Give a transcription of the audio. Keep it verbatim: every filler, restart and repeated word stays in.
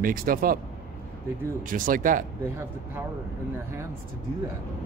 Make stuff up. They do. Just like that. They have the power in their hands to do that.